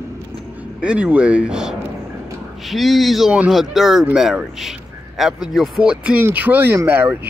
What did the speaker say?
Anyways, she's on her third marriage. After your 14 trillion marriage.